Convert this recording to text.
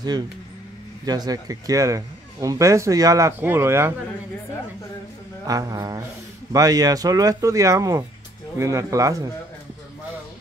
Sí, ya sé que quiere. Un beso y ya la curo, ya. Ajá. Vaya, eso lo estudiamos en la clase.